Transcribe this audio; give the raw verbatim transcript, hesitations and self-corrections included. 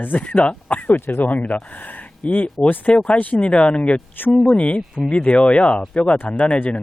않습니다. 아유, 죄송합니다. 이 오스테오칼신이라는 게 충분히 분비되어야 뼈가 단단해지는.